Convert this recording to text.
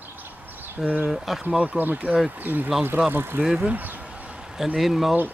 Achtmaal kwam ik uit in Vlaams-Brabant Leuven en eenmaal